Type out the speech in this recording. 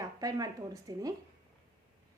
Apply ಮಾಡಿ ತೋರಿಸ್ತೀನಿ.